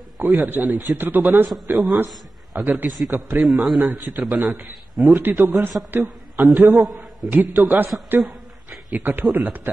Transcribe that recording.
कोई हर्जा नहीं। चित्र तो बना सकते हो हाथ से, अगर किसी का प्रेम मांगना है चित्र बना के, मूर्ति तो गढ़ सकते हो, अंधे हो गीत तो गा सकते हो। ये कठोर लगता।